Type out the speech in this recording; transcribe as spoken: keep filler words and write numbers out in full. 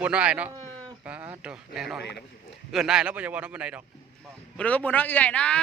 บูรณ์เนาะไอ้เนาะป้าดโตแน่นอน เอื้อนได้แล้วบ่จะว่าน้ำบันไดดอก บ่ได้สมบูรณ์เนาะเอื้อยนะ